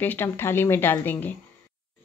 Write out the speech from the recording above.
Paste हम थाली में डाल देंगे।